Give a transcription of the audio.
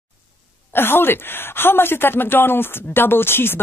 Hold it. How much is that McDonald's double cheeseburger?